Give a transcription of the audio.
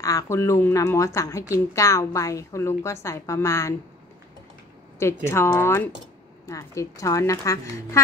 คุณลุงนะหมอสั่งให้กิน9ใบคุณลุงก็ใส่ประมาณ7ช้อน7ช้อนนะคะถ้า